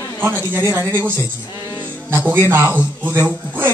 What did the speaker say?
Ona nginya rĩera nĩ rĩgũcenjia na kũgĩe na ũtheũku.